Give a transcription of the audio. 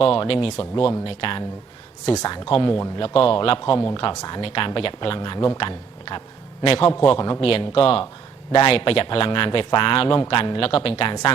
ก็ได้มีส่วนร่วมในการสื่อสารข้อมูล แล้วก็รับข้อมูลข่าวสารในการประหยัดพลังงานร่วมกันนะครับในครอบครัวของนักเรียนก็ได้ประหยัดพลังงานไฟฟ้าร่วมกัน แล้วก็เป็นการสร้าง